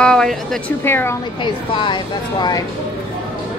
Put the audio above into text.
Oh, the two pair only pays 5. That's why.